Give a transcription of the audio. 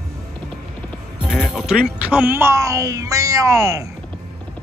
And oh, three. Come on, man.